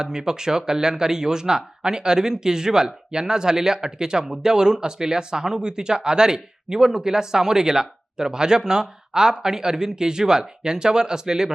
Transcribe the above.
आदमी पक्ष कल्याणकारी योजना आणि अरविंद केजरीवाल यांना झालेल्या अटकेच्या मुद्द्यावरून असलेल्या सहानुभूतीच्या आधारे निवडणुकीला सामोरे गेला, तर भाजपनं आप आणि अरविंद केजरीवाल यांच्यावर असलेले.